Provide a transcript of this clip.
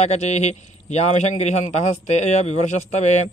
कचैः यामिषं गिरिशन्तहस्ते विवर्षस्तवे।